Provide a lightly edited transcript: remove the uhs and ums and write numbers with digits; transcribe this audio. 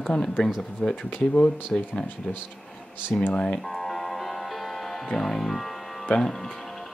It brings up a virtual keyboard, so you can actually just simulate going back.